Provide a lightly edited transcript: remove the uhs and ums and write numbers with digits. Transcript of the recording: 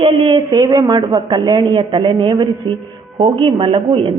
ಅಲ್ಲಿಯೇ ಸೇವೆ ಮಾಡುವ ಕಲ್ಯಾಣಿಯ ತಲೆ ನೇವರಿಸಿ ಹೋಗಿ ಮಲಗು ಎಂದ.